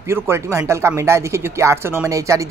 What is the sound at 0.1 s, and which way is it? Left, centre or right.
Speech, centre.